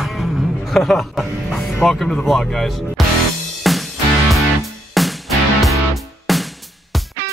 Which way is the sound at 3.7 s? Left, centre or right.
Centre.